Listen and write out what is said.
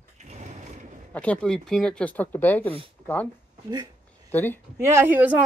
I can't believe Peanut just took the bag and gone. Did he? Yeah, he was on.